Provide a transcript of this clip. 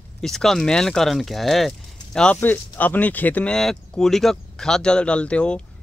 इसका मेन कारण क्या है? आप अपने खेत में कूड़ी का खाद ज़्यादा डालते हो।